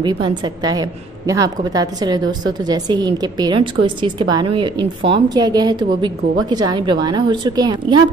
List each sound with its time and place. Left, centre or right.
0.0 s a woman's voice: centre